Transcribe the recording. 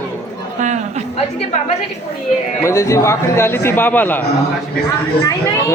अजी, ते बाबासाठी पोळी आहे. म्हणजे जी वाकडी झाली ती बाबाला. नाही नाही.